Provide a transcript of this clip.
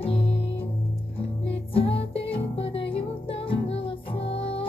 Лица ты подают нам голоса.